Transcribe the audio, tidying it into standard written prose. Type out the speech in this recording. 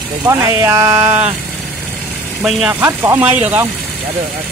Con này mình phát cỏ mây được không? Dạ được.